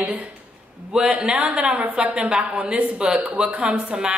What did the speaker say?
And now that I'm reflecting back on this book, what comes to mind